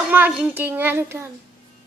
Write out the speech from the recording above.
มากๆจริงๆนะทุกท่าน